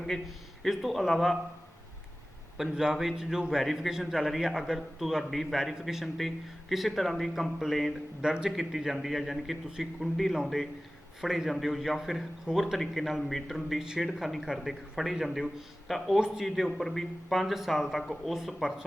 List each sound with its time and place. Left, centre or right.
0.0 s a man's voice: centre
2.7 s a man's voice: centre
8.2 s a man's voice: centre
16.6 s a man's voice: centre